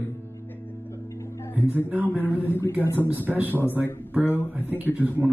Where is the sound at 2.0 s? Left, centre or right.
Left.